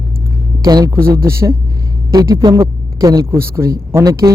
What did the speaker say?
ক্যানেল ক্রুজের উদ্দেশ্যে। এই ট্রিপে আমরা ক্যানেল ক্রুজ করি। অনেকেই।